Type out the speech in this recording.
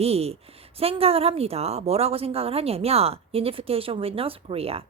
생각을 합니다. 뭐라고 생각을 하냐면 unification with North Korea.